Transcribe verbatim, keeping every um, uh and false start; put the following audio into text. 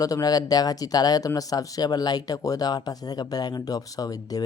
তোমরা দেখাচ্ছি, তার আগে তোমরা সাবস্ক্রাইব আর লাইকটা করে দাও, আর পাশে থাকা বেল আইকনটি অফ সবাই দেবে।